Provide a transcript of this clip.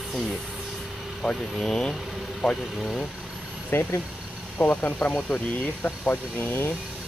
Isso. Pode vir, pode vir. Sempre colocando para motorista, pode vir.